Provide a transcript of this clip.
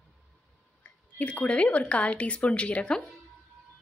இது கூடவே ஒரு 1/4 டீஸ்பூன் ஜீரகம்.